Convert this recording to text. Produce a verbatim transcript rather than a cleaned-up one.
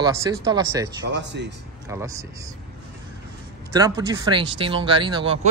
Tala seis ou tala sete? Tala seis. Tala seis. Trampo de frente, tem longarina, alguma coisa?